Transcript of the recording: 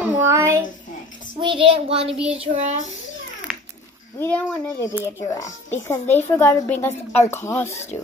Why we didn't want to be a giraffe? We didn't want to be a giraffe because they forgot to bring us our costume.